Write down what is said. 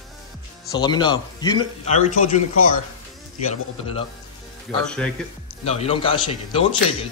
So let me know. I already told you in the car, you got to open it up. You got to shake it? No, you don't got to shake it. Don't shake it.